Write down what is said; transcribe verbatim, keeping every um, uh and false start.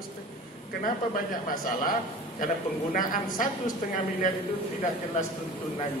Kenapa banyak masalah? Karena penggunaan satu setengah miliar itu tidak jelas tuntunannya.